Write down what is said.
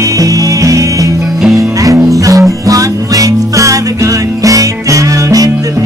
And someone waits by the garden gate down in the